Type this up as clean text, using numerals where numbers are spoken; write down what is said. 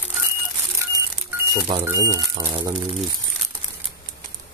So parang ano, pangalan ni Miss.